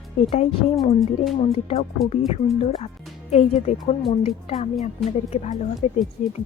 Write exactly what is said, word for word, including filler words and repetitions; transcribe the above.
এটাই সেই মন্দির। এই মন্দিরটাও খুবই সুন্দর। এই যে দেখুন মন্দিরটা, আমি আপনাদেরকে ভালোভাবে দেখিয়ে দিচ্ছি।